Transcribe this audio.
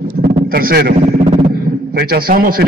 Tercero, rechazamos el